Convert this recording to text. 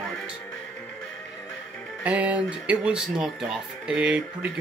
And it was knocked off a pretty